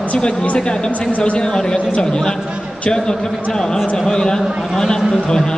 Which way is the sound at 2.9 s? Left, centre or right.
Centre.